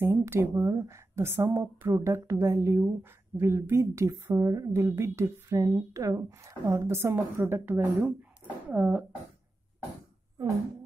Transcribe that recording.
Same table, the sum of product value will be different, or the sum of product value.